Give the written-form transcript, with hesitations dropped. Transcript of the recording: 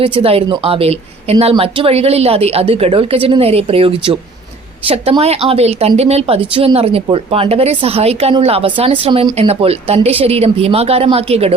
വെച്ചതായിരുന്നു ആ വേൽ. എന്നാൽ മറ്റു വഴികളില്ലാതെ അത് ഘടോൽക്കചനു നേരെ പ്രയോഗിച്ചു. ശക്തമായ ആ വേൽ തന്റെ മേൽ പതിച്ചു എന്നറിഞ്ഞപ്പോൾ പാണ്ഡവരെ സഹായിക്കാനുള്ള അവസാന ശ്രമം എന്നപ്പോൾ തന്റെ ശരീരം ഭീമാകാരമാക്കിയ.